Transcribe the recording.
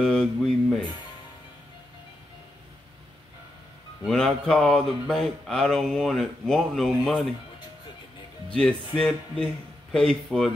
We make. When I call the bank, I don't want no money. Just simply pay for.